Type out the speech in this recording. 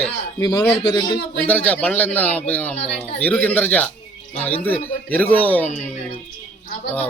మీ మనవరాల పేరేంటి? ఇంద్రజ, బండ్ల ఎరుగు ఇంద్రజ, ఎరుగు.